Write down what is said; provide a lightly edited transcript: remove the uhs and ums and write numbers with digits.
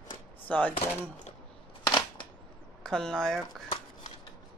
Sajan, Khalnayak.